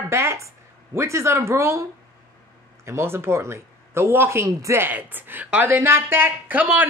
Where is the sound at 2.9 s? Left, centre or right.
Right.